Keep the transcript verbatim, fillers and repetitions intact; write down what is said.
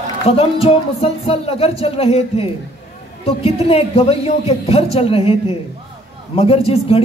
कदम जो मुसलसल अगर चल रहे थे तो कितने गवैयों के घर चल रहे थे, मगर जिस घड़ी।